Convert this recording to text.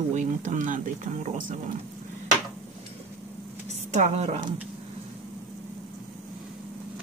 Ему там надо, этому розовому. Старому.